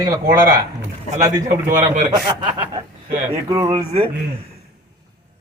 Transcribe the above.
கோளாரா எல்லாத்தையும் சாப்பிட்டுட்டு வரேன் பாருங்க. Egg noodles. ம்.